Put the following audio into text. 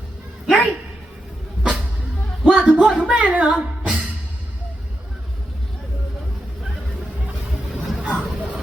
ไง ว่าถึงพ่อถึงแม่เลยเหรอ